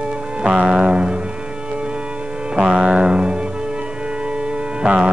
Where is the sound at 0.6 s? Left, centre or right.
Right.